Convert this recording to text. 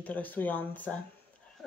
Interesujące.